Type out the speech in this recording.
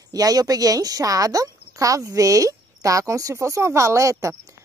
E aí eu peguei a enxada, cavei, tá? Como se fosse uma valeta.